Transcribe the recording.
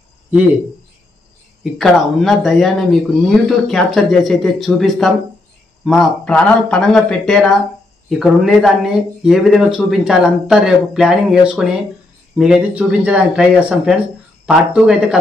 ఈ ఇక్కడ ఉన్న దయ్యాన్ని మీకు నీటు క్యాప్చర్ చేసి అయితే చూపిస్తాం. మా ప్రాణాలు పణంగా పెట్టేనా ఇక్కడ ఉండేదాన్ని ఏ విధంగా చూపించాలంతా రేపు ప్లానింగ్ చేసుకుని మీకైతే చూపించడానికి ట్రై చేస్తాం ఫ్రెండ్స్. పార్ట్ 2 అయితే.